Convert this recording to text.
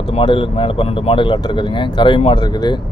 10 மாடுகளுக்கு மேலே 12 மாடுகள் இருக்குதுங்க. கறவை மாடு இருக்குது.